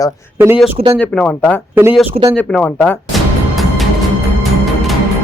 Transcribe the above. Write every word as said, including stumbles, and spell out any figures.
పెళ్లి చేసుకుంటా అని చెప్పినావంట, పెళ్లి చేసుకుంటా అని చెప్పినావంట.